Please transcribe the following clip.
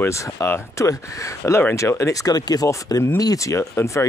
To a lower end gel, and it's going to give off an immediate and very